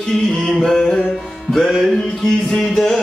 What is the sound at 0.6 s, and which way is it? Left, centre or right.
Music, centre.